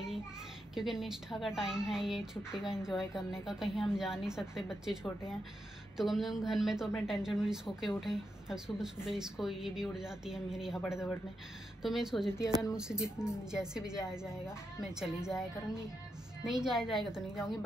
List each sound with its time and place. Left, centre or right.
0.7 s a woman's voice: centre